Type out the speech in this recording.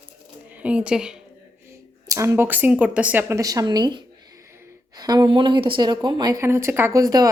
এই যে আনবক্সিং করতেছি আপনাদের সামনেই, আমার মনে হইতেছে এরকম। আর এখানে হচ্ছে কাগজ দেওয়া।